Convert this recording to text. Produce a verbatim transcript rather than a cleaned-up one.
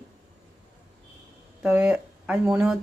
তবে আজ মনে হচ্ছে।